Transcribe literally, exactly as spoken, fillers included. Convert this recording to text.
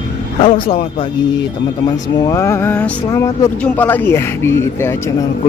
Halo, selamat pagi teman-teman semua. Selamat berjumpa lagi ya di T A Channel.